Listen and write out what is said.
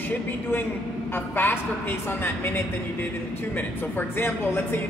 Should be doing a faster pace on that minute than you did in the 2 minutes. So for example, let's say you